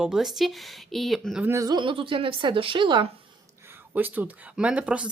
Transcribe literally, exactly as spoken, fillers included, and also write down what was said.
Області. І внизу, ну, тут я не все дошила. Ось тут. У мене просто.